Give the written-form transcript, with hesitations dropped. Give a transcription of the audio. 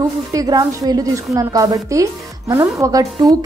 250 grams వేలు తీసుకున్నాను కాబట్టి మనం ఒక 2